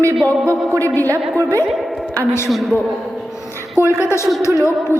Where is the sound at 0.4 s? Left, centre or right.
Right.